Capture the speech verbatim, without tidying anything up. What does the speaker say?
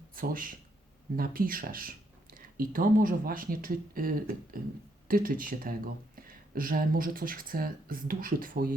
Coś napiszesz. I to może właśnie czy, y, y, tyczyć się tego, że może coś chce z duszy twojej.